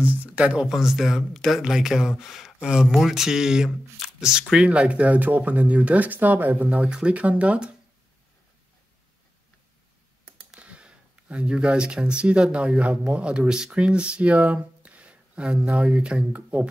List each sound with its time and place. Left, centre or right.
0.0 s speech: right
0.7 s speech: centre; by 7.7 s right
10.6 s speech: centre